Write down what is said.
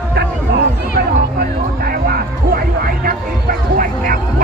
จะออกหรือไม่ออกไม่รู้แต่ว่าไหวๆนะกินไปถ้วยแล้ว